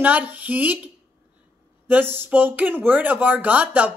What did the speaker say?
Not heed the spoken word of our God, the